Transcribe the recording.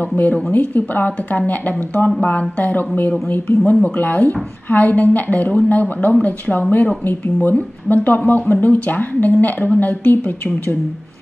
មេរោគនេះគឺផ្ដល់ទៅកាន់អ្នកដែលមិនទាន់បានតេស្តរកមេរោគនេះពីមុនមកឡើយ ហើយនិងអ្នកដែលរស់នៅម្ដុំដែលឆ្លងមេរោគនេះពីមុន បន្ទាប់មកមនុស្សចាស់ និងអ្នករស់នៅទីប្រជុំជន។